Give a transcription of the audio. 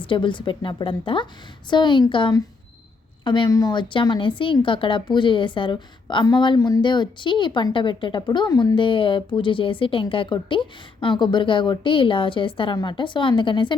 Vegetables పెట్టినప్పుడంతా. So ఇంకా మేము వచ్చామనేసి ఇంకా అక్కడ పూజ చేశారు. అమ్మ వాళ్ళు ముందే వచ్చి పంట పెట్టేటప్పుడు ముందే పూజ చేసి టెంకాయ కొట్టి, కొబ్బరికాయ కొట్టి ఇలా చేస్తారనమాట. సో అందుకనేసి.